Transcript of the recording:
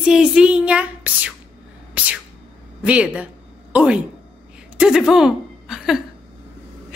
Princesinha. Psiu, psiu. Vida. Oi. Tudo bom?